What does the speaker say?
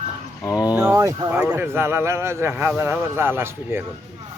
ও। পাউন্ডের জাল আলাদা, যে হাজার হাজার জাল আসবে এখন।